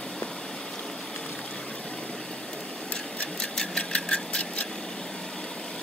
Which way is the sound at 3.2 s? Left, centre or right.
Centre.